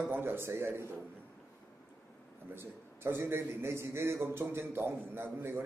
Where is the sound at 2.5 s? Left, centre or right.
Right.